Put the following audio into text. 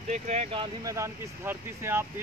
देख रहे हैं गांधी मैदान की इस धरती से आप।